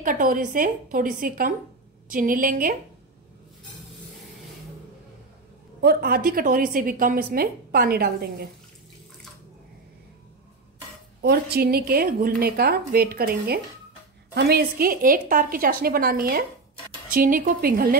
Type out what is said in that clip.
कटोरी से थोड़ी सी कम चीनी लेंगे और आधी कटोरी से भी कम इसमें पानी डाल देंगे और चीनी के घुलने का वेट करेंगे। हमें इसकी एक तार की चाशनी बनानी है। चीनी को पिघलने